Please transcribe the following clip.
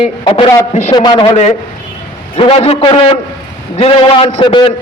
অপরাধ দৃশ্যমান হলে যোগাযোগ করুন 017।